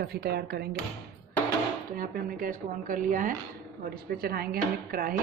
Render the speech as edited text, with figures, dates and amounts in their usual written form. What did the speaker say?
टफ़ी तैयार करेंगे। तो यहाँ पे हमने गैस को ऑन कर लिया है और इस पर चढ़ाएंगे हम एक कढ़ाई।